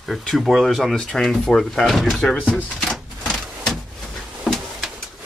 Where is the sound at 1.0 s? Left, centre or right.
Centre.